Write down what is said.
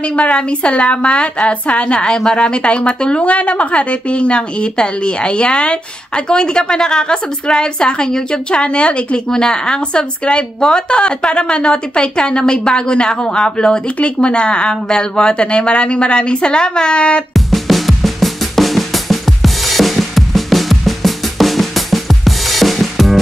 Maraming salamat at sana ay marami tayong matulungan na makarating ng Italy. Ayan. At kung hindi ka pa nakaka-subscribe sa aking YouTube channel, i-click mo na ang subscribe button. At para ma-notify ka na may bago na akong upload, i-click mo na ang bell button. Ay maraming maraming salamat!